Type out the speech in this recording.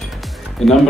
A number